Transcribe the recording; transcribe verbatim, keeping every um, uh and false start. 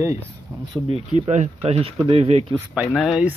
É isso. Vamos subir aqui pra, pra gente poder ver aqui os painéis.